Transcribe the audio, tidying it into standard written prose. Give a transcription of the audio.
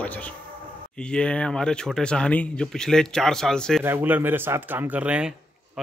ये हैं हमारे छोटे साहनी जो पिछले 4 साल से रेगुलर मेरे साथ काम कर रहे हैं।